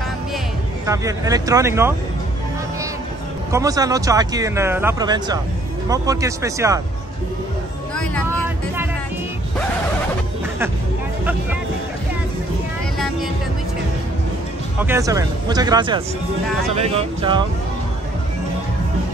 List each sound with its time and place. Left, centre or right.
0.8 s speech: centre
3.5 s speech: centre
7.9 s music: centre
14.8 s speech: centre